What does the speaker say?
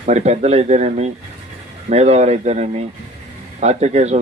మరి పెద్దలైతేనేమి, మేధావులైతేనేమి, పాత్రికేయ.